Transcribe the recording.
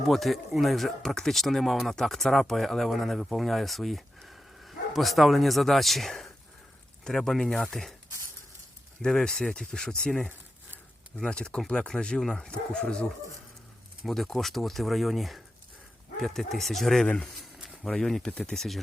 Роботи у неї вже практично нема, вона так царапає, але вона не виконує свої поставлені задачі. Треба міняти. Дивився я тільки що ціни. Значить, комплект ножів на таку фрезу буде коштувати в районі 5 тисяч гривень. В районі 5 тисяч гривень.